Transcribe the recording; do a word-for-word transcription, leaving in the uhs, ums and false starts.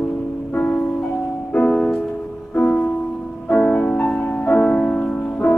(no speech)